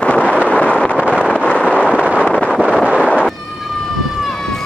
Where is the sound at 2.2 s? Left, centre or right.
Centre.